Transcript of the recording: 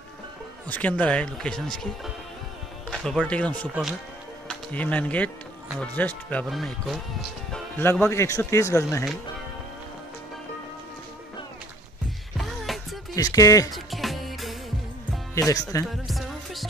उसके अंदर है लोकेशन इसकी। प्रॉपर्टी एकदम सुपर है। ये मेन गेट और जस्ट बराबर में एक और लगभग 130 गज में है। इसके ये देख सकते हैं।